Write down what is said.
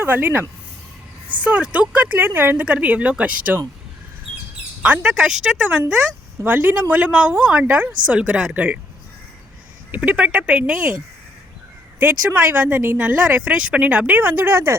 வல்லினம். ஸோ ஒரு தூக்கத்துலேருந்து எழுந்துக்கிறது எவ்வளோ கஷ்டம். அந்த கஷ்டத்தை வந்து வல்லினம் மூலமாகவும் ஆண்டாள் சொல்கிறார்கள். இப்படிப்பட்ட பெண்ணே, தேற்றமாய் வந்து நீ நல்லா ரெஃப்ரெஷ் பண்ணிட்டு அப்படியே வந்துடாத.